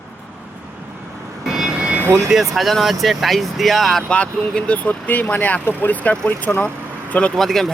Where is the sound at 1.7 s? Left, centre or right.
Right.